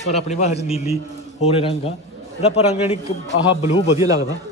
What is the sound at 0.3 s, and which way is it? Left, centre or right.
A man's voice, centre.